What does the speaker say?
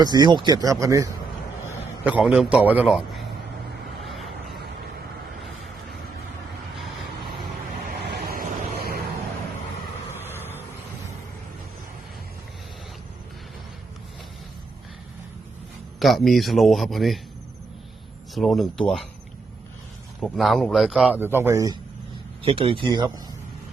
สี67ครับคันนี้ เจ้าของเดิมต่อไว้ตลอด ก็มีสโลครับคันนี้ สโลหนึ่งตัว หลบน้ำหลบอะไรก็เดี๋ยวต้องไป เช็คกันอีกทีครับ